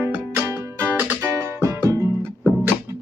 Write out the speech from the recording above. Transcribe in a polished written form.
(no speech)